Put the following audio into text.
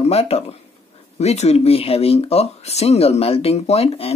Metal, which will be having a single melting point and